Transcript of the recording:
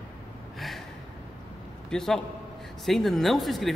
Pessoal, se ainda não se inscreveu